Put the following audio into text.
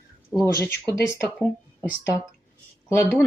Ложечку десь таку, ось так. Кладу.